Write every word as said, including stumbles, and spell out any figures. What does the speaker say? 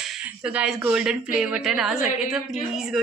तो guys golden play button आ सके तो प्लीज।